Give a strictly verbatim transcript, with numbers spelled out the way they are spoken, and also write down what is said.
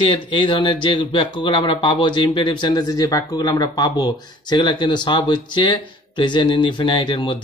এই ধরনের যে বাক্যগুলো আমরা পাবো, যে ইম্পারেটিভ সেন্টেন্সে যে বাক্যগুলো আমরা পাবো, সেগুলো কিন্তু সব হচ্ছে প্রেজেন্ট ইনডিফিনাইটের মধ্যে।